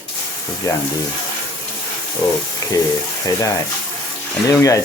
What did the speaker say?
ทุกอย่างดี โอเค ใช้ได้ อันนี้ลุงใหญ่